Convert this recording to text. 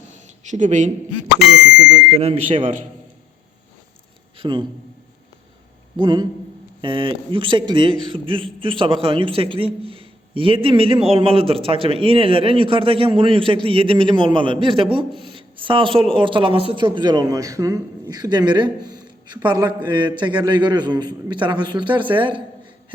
Şu göbeğin görüyorsunuz, şurada dönen bir şey var. Şunu. Bunun yüksekliği, şu düz tabakadan yüksekliği 7 milim olmalıdır takriben. İğneler en yukarıdayken bunun yüksekliği 7 milim olmalı. Bir de bu sağ sol ortalaması çok güzel olmalı. Şunun şu demiri, şu parlak tekerleği görüyorsunuz. Bir tarafa sürterse eğer.